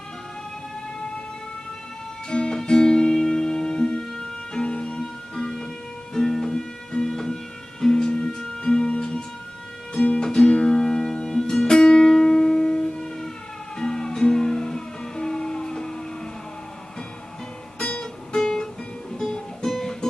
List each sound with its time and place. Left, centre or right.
2.3 s music: left
17.8 s music: left